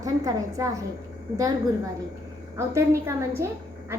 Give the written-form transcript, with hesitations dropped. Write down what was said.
पठण करायचं आहे दर गुरुवारी. अवतरणिका म्हणजे.